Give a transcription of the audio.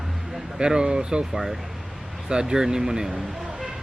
Pero so far, sa journey mo na yun,